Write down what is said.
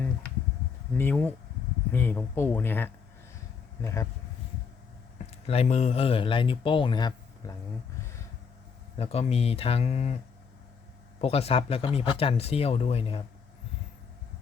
นิ้ว นี่หลวงปู่เนี่ยฮะ นะครับ ลายมือลายนิ้วโป้งนะครับ หลัง แล้วก็มีทั้ง โภคทรัพย์แล้วก็มีพระจันทร์เสี้ยวด้วยนะครับ